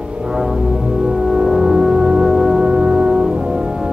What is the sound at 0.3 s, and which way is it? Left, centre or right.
Music, centre.